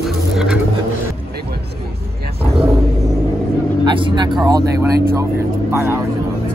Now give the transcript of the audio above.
Big whip ski. Yes, sir. I've seen that car all day when I drove here 5 hours ago.